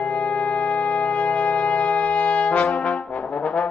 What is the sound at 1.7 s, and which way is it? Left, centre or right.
Wind instrument, centre.